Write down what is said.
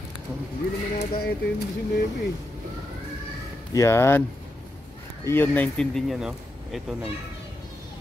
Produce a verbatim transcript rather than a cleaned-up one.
Hindi naman ata ito yung nineteen eh. Yan. Iyon, nineteen din yan, no? Ito, nine.